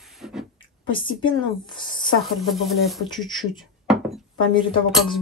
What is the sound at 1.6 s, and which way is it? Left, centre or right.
Speech, centre.